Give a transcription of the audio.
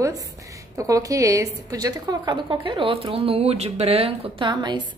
Então, eu coloquei esse. Podia ter colocado qualquer outro, um nude, branco, tá? Mas